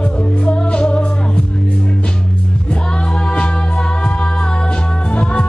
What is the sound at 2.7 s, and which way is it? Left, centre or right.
Music, left.